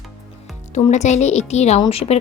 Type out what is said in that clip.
তোমরা চাইলে একটি রাউন্ড শেপের।